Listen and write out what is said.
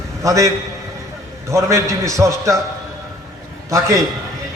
তাদের ধর্মের যিনি স্রষ্টা, তাকে।